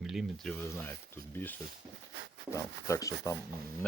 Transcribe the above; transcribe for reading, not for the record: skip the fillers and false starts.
мм, ви знаєте, тут більше. Там, так що там не.